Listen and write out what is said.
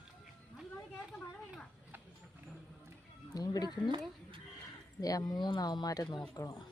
മീൻ പിടിക്കുന്നു. ദേ ആ മൂന്നവന്മാരെ നോക്കണം.